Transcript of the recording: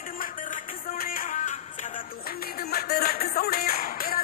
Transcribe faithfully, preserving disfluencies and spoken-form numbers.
मत रख सोहणिया, ज्यादा तू उम्मीद मत रख सोहणिया। तेरा।